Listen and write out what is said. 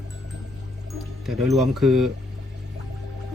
แต่โดยรวมคือ